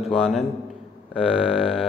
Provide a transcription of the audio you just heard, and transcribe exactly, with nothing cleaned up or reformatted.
دەتوانن.